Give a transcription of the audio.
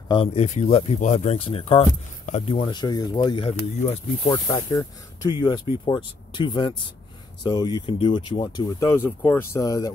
If you let people have drinks in your car. I do want to show you as well, you have your USB ports back here, 2 USB ports, 2 vents. So you can do what you want to with those, of course. That